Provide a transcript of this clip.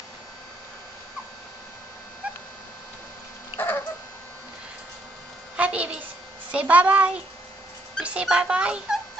Hi, babies. Say bye-bye. You say bye-bye.